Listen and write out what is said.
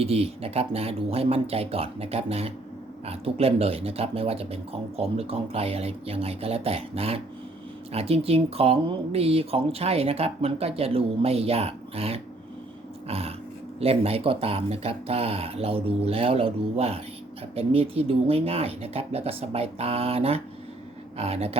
ดีๆนะครับนะดูให้มั่นใจก่อนนะครับนะ ทุกเล่มเลยนะครับ ไม่ว่าจะเป็นของผมหรือของใครอะไรยังไงก็แล้วแต่นะ จริงๆของดีของใช่นะครับ มันก็จะดูไม่ยากนะ เล่มไหนก็ตามนะครับ ถ้าเราดูแล้วเราดูว่าเป็นมีดที่ดูง่ายๆนะครับ แล้วก็สบายตานะ นะครับ